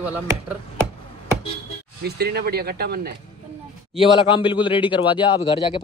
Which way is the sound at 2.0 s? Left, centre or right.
Right.